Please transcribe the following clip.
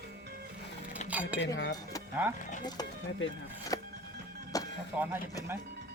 ไม่เป็นครับ ฮะ ไม่เป็นครับ ถ้าสอนให้จะเป็นไหม